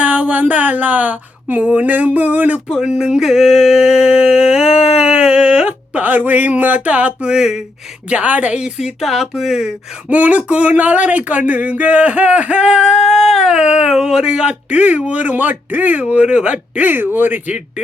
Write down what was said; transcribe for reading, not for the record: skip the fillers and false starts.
வந்தாளா மூணு மூணு பொண்ணுங்க, பார்வை மத்தாப்பு ஜாடை சீத்தாப்பு, மூணுக்கும் நாலரை கண்ணுங்க. ஒரு அட்டு ஒரு மட்டு ஒரு வட்டு ஒரு சிட்டு.